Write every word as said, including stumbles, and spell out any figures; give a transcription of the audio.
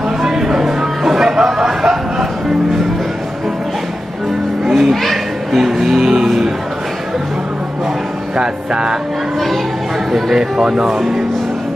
I T I Casa Telefono.